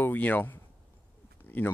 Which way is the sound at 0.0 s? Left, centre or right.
Left.